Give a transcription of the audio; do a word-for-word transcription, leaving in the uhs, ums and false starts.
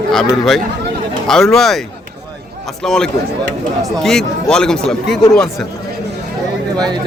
আবিরুল ভাই, আবিরুল ভাই, আসসালামু আলাইকুম। কি, ওয়ালাইকুম সালাম। কি গরু আনছেন?